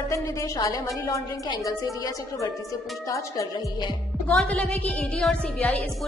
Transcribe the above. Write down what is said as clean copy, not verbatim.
निदेशालय money laundering के angle से रिया चक्रवर्ती से पूछताछ कर रही है। गौरतलब है कि ईडी और सीबीआई इस पूरे